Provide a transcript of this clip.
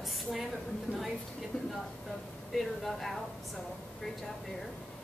Slam it with the knife to get the bitter nut out. So great job there.